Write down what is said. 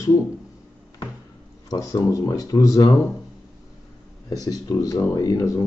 Façamos uma extrusão. Essa extrusão aí nós vamos